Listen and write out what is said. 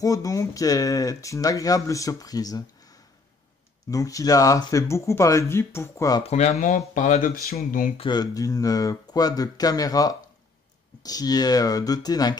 Pro donc est une agréable surprise. Donc il a fait beaucoup parler de lui. Pourquoi? Premièrement, par l'adoption donc d'une quad caméra qui est dotée d'un